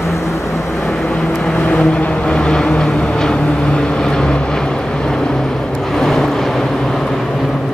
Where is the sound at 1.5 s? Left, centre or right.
Left.